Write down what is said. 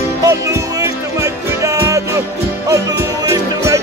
Oh Luís, toma cuidado, oh Luís, toma.